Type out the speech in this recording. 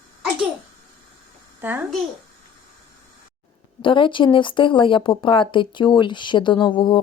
Так? До речі, не встигла я попрати тюль ще до Нового.